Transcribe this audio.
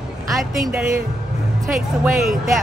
I think that it takes away that.